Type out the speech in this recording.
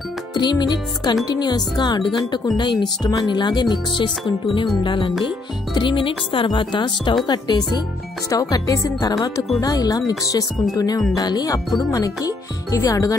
3 minutes కంటిన్యూస్గా అడుగంటకుండా ఈ మిశ్రమాన్ని ఇలాగే మిక్స్ చేసుకుంటూనే ఉండాలండి. 3 మినిట్స్ తర్వాత స్టవ్ కట్టేసిన తర్వాత కూడా ఇలా మిక్స్ చేసుకుంటూనే ఉండాలి. అప్పుడు మనకి ఇది అడుగంట.